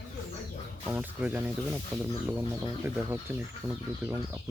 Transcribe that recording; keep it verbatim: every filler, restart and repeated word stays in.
Comments করে জানিয়ে দেবেন আপনাদের মূল্যবান মতামত। দেখা হচ্ছে নেক্সট কোনো ভিডিওতে এবং।